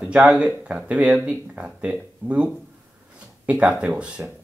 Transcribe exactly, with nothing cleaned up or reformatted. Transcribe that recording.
Gialle, carte verdi, carte blu e carte rosse.